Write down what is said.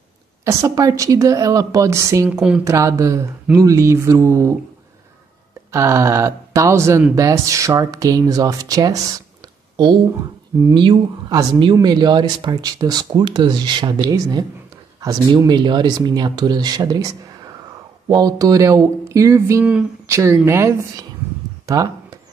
Essa partida ela pode ser encontrada no livro A Thousand Best Short Games of Chess, ou As Mil Melhores Partidas Curtas de Xadrez, né? As Mil Melhores Miniaturas de Xadrez. O autor é o Irving Chernev, tá?